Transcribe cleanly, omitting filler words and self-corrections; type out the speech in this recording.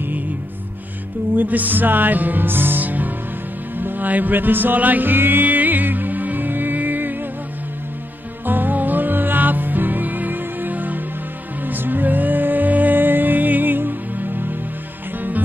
But with the silence, my breath is all I hear. All I feel is rain. And